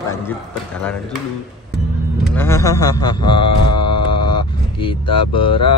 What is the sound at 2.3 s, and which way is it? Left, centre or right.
Speech, centre.